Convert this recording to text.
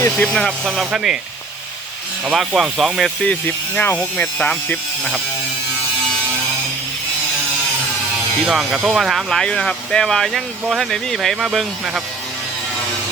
40นะครับสำหรับคันนี้ กระบะกว้าง2เมตร40ยาว6เมตร30นะครับ พี่น้องก็โทรมาถามหลายอยู่นะครับ แต่ว่ายังบ่ทันได้มีไผมาเบิ่งนะครับ